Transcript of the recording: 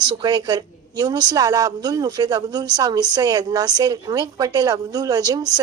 Sukalekar, Yunus Lala, Abdul Nufed, Abdul Sami, Syed Naser, Ahmed Patel, Abdul Azim.